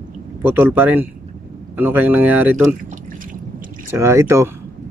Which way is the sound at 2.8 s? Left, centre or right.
Right.